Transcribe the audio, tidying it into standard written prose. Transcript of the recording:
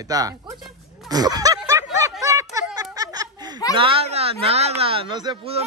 Ahí está. ¿Escucha? Nada, nada, no se pudo.